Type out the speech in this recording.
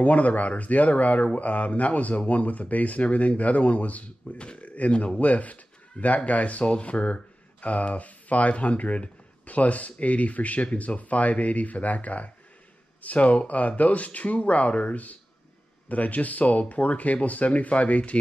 One of the routers. The other router, and that was the one with the base and everything. The other one was in the lift. That guy sold for 500 plus 80 for shipping, so 580 for that guy. So those two routers that I just sold, PorterCable 7518